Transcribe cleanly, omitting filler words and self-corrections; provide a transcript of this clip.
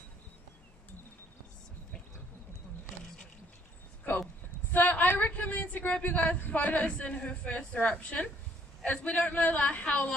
Cool. So I recommend to grab you guys photos in her first eruption, as we don't know like how long.